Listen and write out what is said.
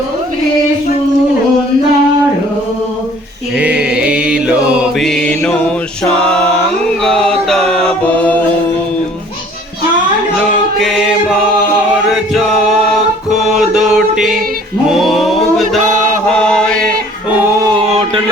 কে সুন্দর। এই লবিনু সঙ্গ তব। লোকে মোর চক্ষু দুটি মুগ্ধ হয়ে উঠল।